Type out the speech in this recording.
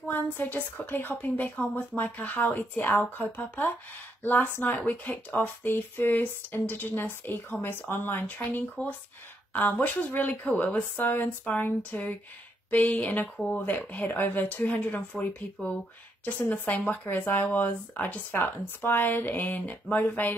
Everyone, so just quickly hopping back on with my Ka Hao I Te Ao kaupapa. Last night we kicked off the first Indigenous e-commerce online training course, which was really cool. It was so inspiring to be in a call that had over 240 people just in the same waka as I was. I just felt inspired and motivated.